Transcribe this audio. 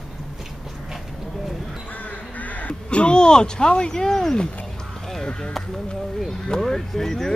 George, how are you? Hello, gentlemen, how are you? George, how you doing?